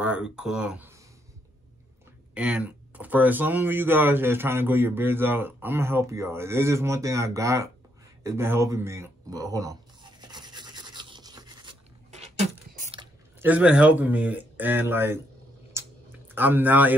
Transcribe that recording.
All right, cool. And for some of you guys that's trying to grow your beards out, I'm gonna help you out. There's this one thing I got. It's been helping me, but hold on. It's been helping me, and like, I'm now